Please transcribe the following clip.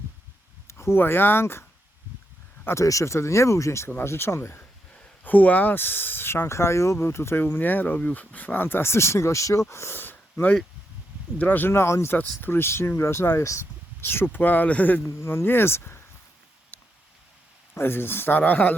Hua Yang, a to jeszcze wtedy nie był zięć, tylko narzeczony. Hua z Szanghaju był tutaj u mnie, robił fantastyczny gościu. No i Grażyna, oni tacy turyści, Grażyna jest szczupła, ale no nie jest stara, ale.